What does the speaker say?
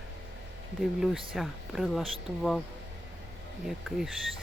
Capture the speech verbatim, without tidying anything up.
Дивлюся, прилаштував якийсь.